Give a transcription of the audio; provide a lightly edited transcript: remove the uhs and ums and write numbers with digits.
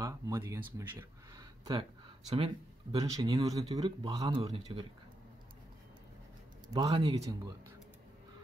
М деген мөлшер. Так, сонымен бірінші нені өрнектеу керек? Бағаны өрнектеу керек. Баға неге тең болады?